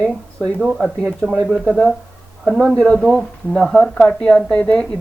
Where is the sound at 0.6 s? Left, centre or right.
Centre.